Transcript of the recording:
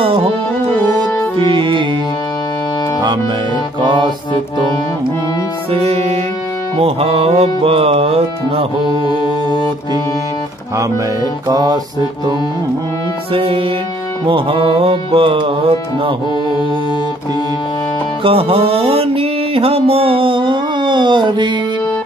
होती, हमें काश तुमसे मोहब्बत न होती, हमें काश तुमसे मोहब्बत न होती। कहानी हमारी।